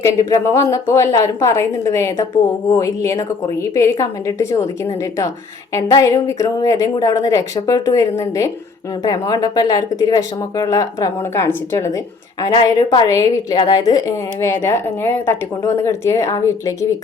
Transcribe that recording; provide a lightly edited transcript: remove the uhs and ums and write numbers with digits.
Weekend പ്രമ വന്നപ്പോൾ എല്ലാവരും പറയുന്നുണ്ട് വേദ പോകുമോ ഇല്ലേന്നൊക്കെ കുറേ പേര് കമന്റ് ഇട്ട് ചോദിക്കുന്നുണ്ട് കേട്ടോ. എന്തായാലും വിക്രമും വേദയും കൂടെ അവിടെ നിന്ന് രക്ഷപ്പെട്ടു വരുന്നുണ്ട്. പ്രമ കണ്ടപ്പോൾ എല്ലാവർക്കും ഇത്തിരി വിഷമമൊക്കെ ഉള്ള പ്രമോണ് കാണിച്ചിട്ടുള്ളത്. അങ്ങനെ ആ ഒരു പഴയ വീട്ടിൽ, അതായത് വേദ എന്നെ തട്ടിക്കൊണ്ട് വന്ന് കിടത്തിയ ആ വീട്ടിലേക്ക്.